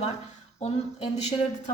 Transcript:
var. Onun endişeleri de